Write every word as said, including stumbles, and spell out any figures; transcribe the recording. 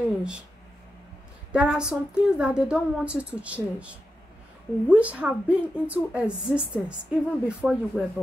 There are some things that they don't want you to change, which have been into existence even before you were born.